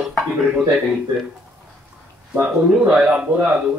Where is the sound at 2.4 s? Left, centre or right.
Centre.